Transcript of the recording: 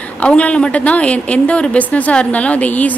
அவங்களால மட்டும்தான் எந்த ஒரு பிஸ்னஸாக இருந்தாலும் அதை ஈஸி.